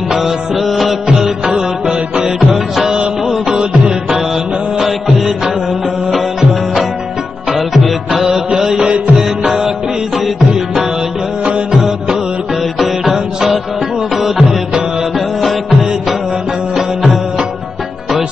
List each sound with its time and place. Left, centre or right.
0.1 s music: centre
1.0 s music: right
2.5 s music: centre
4.7 s music: centre
7.5 s music: centre
8.3 s music: centre
10.5 s music: centre
12.7 s music: centre
16.7 s music: centre